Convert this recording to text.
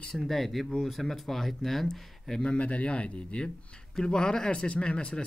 İkisində idi. Bu Səməd Vahidlə Məmmədəliyə aid idi. Gülbaharı ər seçmək məsələsi.